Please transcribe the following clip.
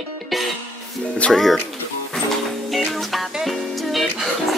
It's right here.